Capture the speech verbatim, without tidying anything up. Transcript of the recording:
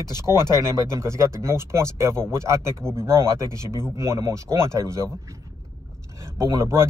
The scoring title named after him because he got the most points ever, which I think will be wrong. I think it should be who won the most scoring titles ever. But when LeBron